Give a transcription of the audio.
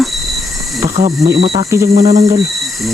Baka may umatake diyang manananggal.